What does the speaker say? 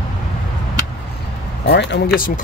All right, I'm gonna get some